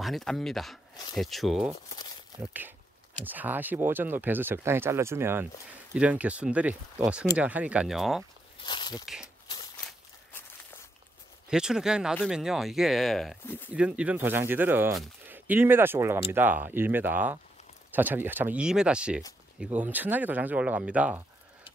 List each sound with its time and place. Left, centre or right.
0.0 s speech: centre
8.6 s speech: centre
9.0 s speech: centre
11.4 s speech: centre